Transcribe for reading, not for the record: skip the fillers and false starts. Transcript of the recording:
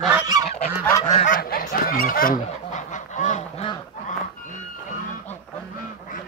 ماشاءاللہ۔